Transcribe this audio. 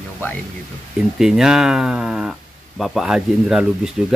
Nyobain gitu. Intinya Bapak Haji Indra Lubis juga.